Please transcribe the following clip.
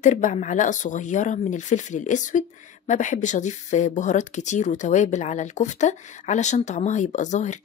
تربع معلقة صغيرة من الفلفل الأسود. ما بحبش أضيف بهارات كتير وتوابل على الكفتة علشان طعمها يبقى ظاهر.